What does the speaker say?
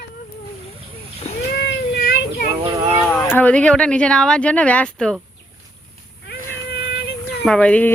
আর ওদিকে ওটা নিচে নামার জন্য ব্যস্ত। বাবা এদিকে।